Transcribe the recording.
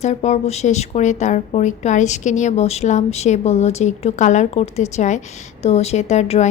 তার পর্ব শেষ করে তারপর একটু আরিশকে নিয়ে বসলাম। সে বলল যে একটু কালার করতে চায়, তো সে তার ড্রয়িং।